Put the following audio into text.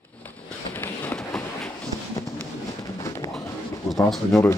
Pues nada, señores.